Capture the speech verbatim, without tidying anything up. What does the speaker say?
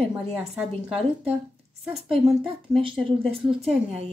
Pe măria sa din carâtă, s-a spăimântat meșterul de sluțenia.